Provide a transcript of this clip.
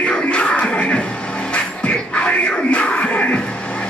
Your mind! Get out of your mind!